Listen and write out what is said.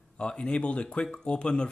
Enable the quick open